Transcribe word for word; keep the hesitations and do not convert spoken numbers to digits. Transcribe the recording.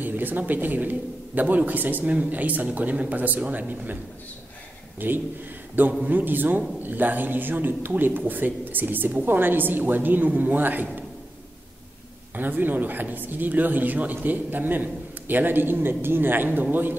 Révélé. Ça n'a pas été révélé. D'abord, le christianisme même, ça ne connaît même pas ça selon la Bible même. Donc nous disons la religion de tous les prophètes. C'est pourquoi on a dit ici, wadinuhum wahid. On a vu dans le hadith, il dit leur religion était la même. Et Allah dit inna dina inda.